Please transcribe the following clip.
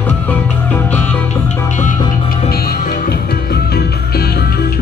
(no speech)